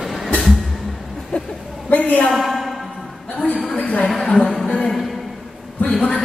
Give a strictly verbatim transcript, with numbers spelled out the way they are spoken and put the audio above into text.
ไม่เกี่ยว แล้วผู้หญิงคนนั้นเป็นใครนะ ไม่เล่น ผู้หญิงคนนั้น